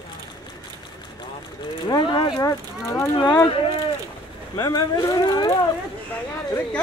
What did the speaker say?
Wait wait wait Nora ji wait. Ma'am ma'am wait wait. अरे क्या?